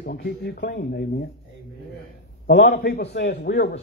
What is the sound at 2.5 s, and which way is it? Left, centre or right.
A man's voice, left.